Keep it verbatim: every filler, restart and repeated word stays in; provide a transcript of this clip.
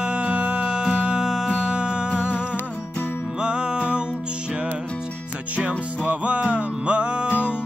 Молчать, зачем слова молчать?